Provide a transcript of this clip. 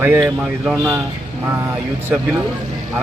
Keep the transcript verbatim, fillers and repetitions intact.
అలాగే మా వీధిలో ఉన్న మా యూత్ సభ్యులు.